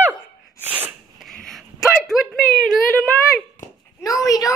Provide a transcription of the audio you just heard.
Fight with me, little man! No, we don't.